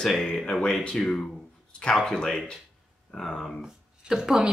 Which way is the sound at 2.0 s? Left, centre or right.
Centre.